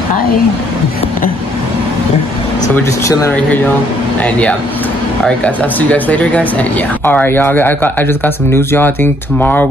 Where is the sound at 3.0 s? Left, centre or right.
Left.